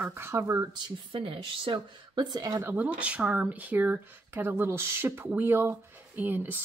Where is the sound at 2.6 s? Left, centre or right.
Right.